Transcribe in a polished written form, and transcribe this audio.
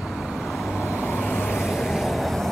(no speech)